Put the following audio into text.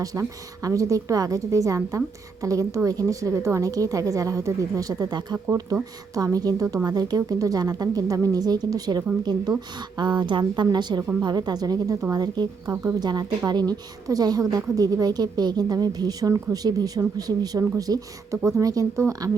আসলাম। আমি যদি একটু আগে যদি জানতাম তাহলে কিন্তু এখানে শিলিগুড়িতে অনেকেই থাকে যারা হয়তো দিদিভাইয়ের সাথে দেখা করতো, তো আমি কিন্তু তোমাদেরকেও কিন্তু জানাতাম, কিন্তু আমি নিজেই কিন্তু সেরকম কিন্তু জানতাম না সেরকমভাবে, তার জন্য কিন্তু তোমাদেরকে কাউকে জানাতে পারিনি। তো যাই হোক, দেখো দিদিভাইকে পেয়ে কিন্তু আমি ভীষণ খুশি, ভীষণ খুশি, ভীষণ খুশি। তো প্রথমে কিন্তু আমি